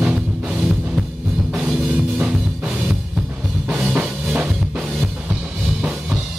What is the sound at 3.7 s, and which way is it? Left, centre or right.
Drum kit, centre.